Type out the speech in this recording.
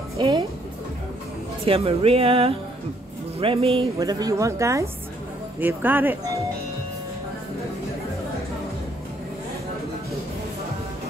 Tia Maria, Remy, whatever you want, guys. They've got it.